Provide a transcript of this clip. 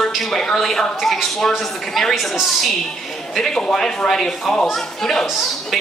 Referred to by early Arctic explorers as the canaries of the sea. They make a wide variety of calls, and who knows, maybe.